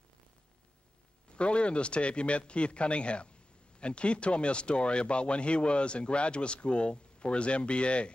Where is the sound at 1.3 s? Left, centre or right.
Left.